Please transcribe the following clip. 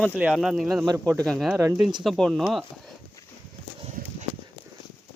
கிராமத்தில் யாருன்னா இருந்தீங்கன்னா இந்த மாதிரி போட்டுக்கோங்க. 2 இன்ச்சு தான் போடணும்.